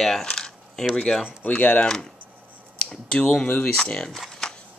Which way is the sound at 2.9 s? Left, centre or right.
Centre.